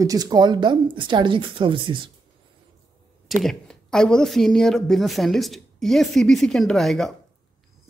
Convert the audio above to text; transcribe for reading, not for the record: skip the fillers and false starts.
Which is called the strategic services. ठीक है, I was a senior business analyst. ये CBC के under आएगा।